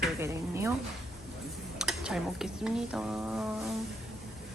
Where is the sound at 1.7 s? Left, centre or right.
Centre.